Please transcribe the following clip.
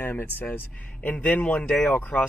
It says, and then one day I'll cross.